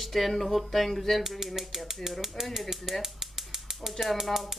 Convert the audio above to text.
Nohuttan güzel bir yemek yapıyorum. Öncelikle ocağımın altını